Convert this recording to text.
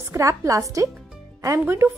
Scrap plastic. I am going to